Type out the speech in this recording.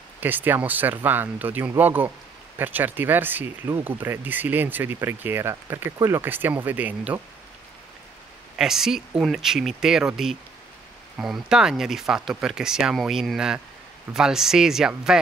Che stiamo osservando, di un luogo per certi versi lugubre, di silenzio e di preghiera, perché quello che stiamo vedendo è sì un cimitero di montagna di fatto, perché siamo in Valsesia